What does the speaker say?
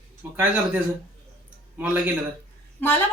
मग काय झालं त्याचं? मॉलला गेलं तर? मला.